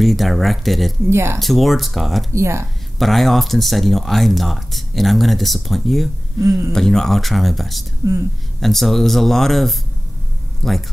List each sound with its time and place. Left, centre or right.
0.0 s speech: centre
1.1 s speech: right
1.4 s speech: centre
2.3 s speech: right
3.0 s speech: centre
8.0 s a woman's voice: right
8.5 s speech: centre